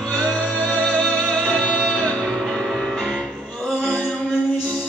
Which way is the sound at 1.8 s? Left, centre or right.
Centre.